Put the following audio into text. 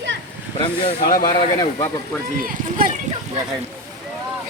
પરમ દિવસ 12:30 વાગ્યાના ઊભા પગ પર છીએ બેઠા.